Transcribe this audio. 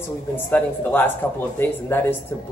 So we've been studying for the last couple of days, and that is to